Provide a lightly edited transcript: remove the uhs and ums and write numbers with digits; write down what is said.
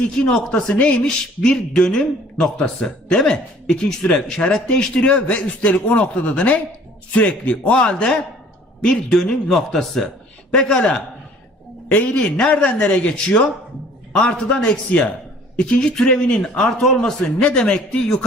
2 noktası neymiş? Bir dönüm noktası. Değil mi? İkinci türev işaret değiştiriyor ve üstelik o noktada da ne? Sürekli. O halde bir dönüm noktası. Pekala. Eğri nereden nereye geçiyor? Artıdan eksiye. İkinci türevinin artı olması ne demekti? Yukarı.